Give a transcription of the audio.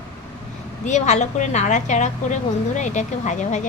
দিয়ে ভালো করে নাড়াচাড়া করে বন্ধুরা এটাকে ভাজা ভাজা।